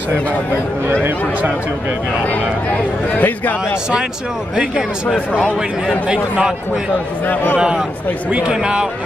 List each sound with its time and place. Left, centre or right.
2.7 s a man's voice: left
5.6 s speech: centre
7.5 s speech: centre